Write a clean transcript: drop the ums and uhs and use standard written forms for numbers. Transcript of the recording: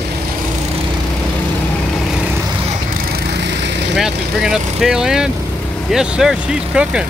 Samantha's bringing up the tail end. Yes, sir, she's cooking.